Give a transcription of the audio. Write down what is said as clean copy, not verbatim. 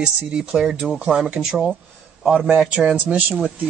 CD player, dual climate control, automatic transmission with the